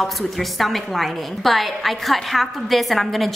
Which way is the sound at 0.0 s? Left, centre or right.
Centre.